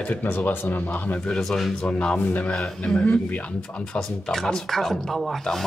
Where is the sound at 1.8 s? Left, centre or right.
Centre.